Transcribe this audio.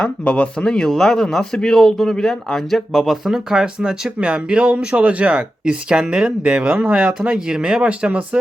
Babasının yıllardır nasıl biri olduğunu bilen ancak babasının karşısına çıkmayan biri olmuş olacak. İskender'in Devran'ın hayatına girmeye başlaması.